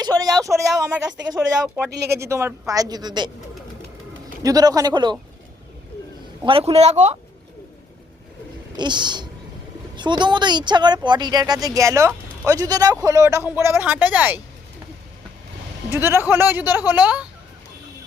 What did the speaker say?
সরে যাও, সরে যাও, আমার কাছ থেকে সরে যাও। পটি লেগেছে তোমার পায়ের জুতোতে। জুতোটা ওখানে খোলো, ওখানে খুলে রাখো। ইস, শুধু মতো ইচ্ছা করে পটিটার কাছে গেল। ওই জুতোটাও খোলো, ওরকম করে আবার হাঁটা যায়? জুতোটা খোলো, ওই জুতোটা খোলো।